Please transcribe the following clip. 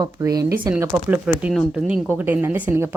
వేయండి. శనగపప్పులో ప్రోటీన్ ఉంటుంది. ఇంకొకటి ఏంటంటే శనగపప్పు.